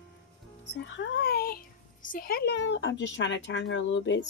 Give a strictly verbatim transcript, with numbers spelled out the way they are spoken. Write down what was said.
Say hi. Say hello. I'm just trying to turn her a little bit.